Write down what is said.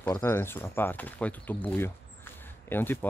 Porta da nessuna parte, poi è tutto buio e non ti porta.